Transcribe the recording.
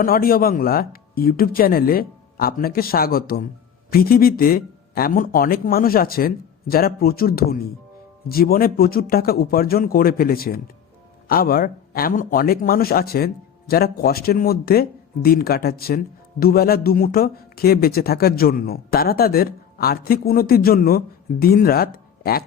Audio Bangla YouTube চ্যানেলে আপনাকে স্বাগতম। পৃথিবীতে এমন অনেক মানুষ আছেন যারা প্রচুর ধনী, জীবনে প্রচুর টাকা উপার্জন করে ফেলেছেন। আবার এমন অনেক মানুষ আছেন যারা কষ্টের মধ্যে দিন কাটাচ্ছেন দুবেলা দুমুঠো খেয়ে বেঁচে থাকার জন্য। তারা তাদের আর্থিক উন্নতির জন্য দিনরাত এক।